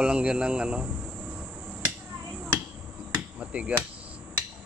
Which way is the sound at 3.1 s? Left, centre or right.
Centre.